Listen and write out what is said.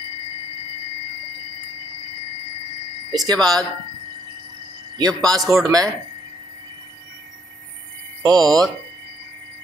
इसके बाद gift passcode में 4।